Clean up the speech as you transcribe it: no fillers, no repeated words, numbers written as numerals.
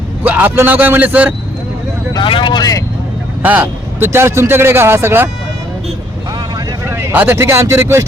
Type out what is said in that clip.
आपलं नाव काय म्हणले सर? नाना मोरे. हा, तो चार्ज तुमच्याकडे का हा सगळा? हा, माझ्याकडे आहे. आता ठीक आहे, आमची रिक्वेस्ट.